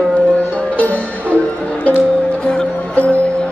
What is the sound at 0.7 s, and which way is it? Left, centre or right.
Music, left.